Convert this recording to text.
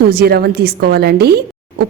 సూజీ రవ్వను తీసుకోవాలండి.